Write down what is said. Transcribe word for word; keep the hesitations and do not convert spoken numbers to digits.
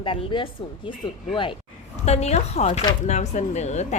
ดันเลือดสูงที่สุดด้วย ตอนนี้ก็ขอจบนำเสนอแต่